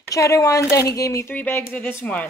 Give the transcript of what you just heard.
cheddar ones, and he gave me 3 bags of this one.